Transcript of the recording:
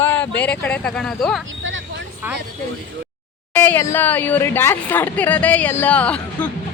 ಬೇರೆ ಕಡೆ ತಗೊಳೋದು. ಎಲ್ಲ ಇವರು ಡ್ಯಾನ್ಸ್ ಆಡ್ತಿರೋದೇ ಎಲ್ಲ.